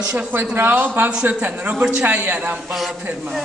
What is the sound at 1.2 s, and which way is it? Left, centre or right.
Speech, right.